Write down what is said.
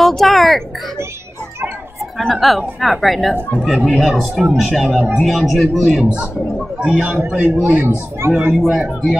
Dark. It's kind of, oh, now it brightened up. Okay, we have a student shout out, DeAndre Williams. DeAndre Williams, where are you at?